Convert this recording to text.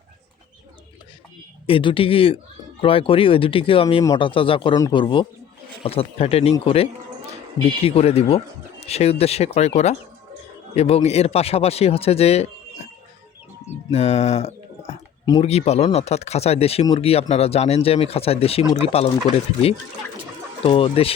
এই দুটি ক্রয় করি, ওই দুটিকেও আমি মোটাতাজাকরণ করব, অর্থাৎ ফ্যাটেনিং করে বিক্রি করে দিব, সেই উদ্দেশ্যে ক্রয় করা। এবং এর পাশাপাশি হচ্ছে যে মুরগি পালন, অর্থাৎ খাঁচায় দেশি মুরগি, আপনারা জানেন যে আমি খাঁচায় দেশি মুরগি পালন করে থাকি। তো দেশি।